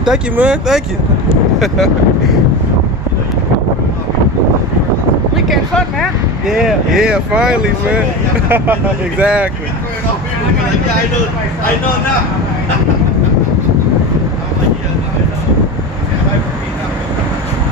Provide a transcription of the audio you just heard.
Thank you, man. Thank you. Weekend fun, man. Yeah, finally, man. Exactly. I know now. I'm like, yeah, I know.